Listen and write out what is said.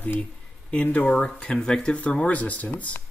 The indoor convective thermal resistance.